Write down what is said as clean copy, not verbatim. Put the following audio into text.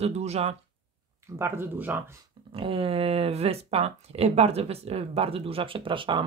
Duża, bardzo duża wyspa, bardzo duża, przepraszam,